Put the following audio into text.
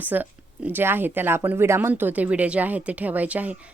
असं जे आहे त्याला आपण विडा म्हणतो, ते विडे जे आहेत ते ठेवायचे आहे.